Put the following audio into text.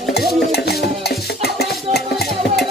(no speech)